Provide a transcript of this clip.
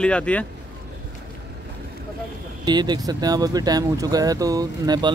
ली जाती है। ये देख सकते हैं आप, अभी टाइम हो चुका है तो नेपाल।